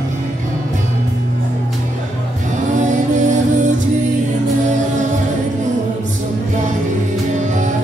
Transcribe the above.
I never dreamed that I'd love somebody.